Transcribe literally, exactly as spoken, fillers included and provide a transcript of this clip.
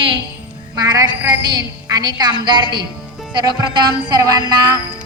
महाराष्ट्र दिन आणि कामगार दिन. सर्वप्रथम सर्वांना.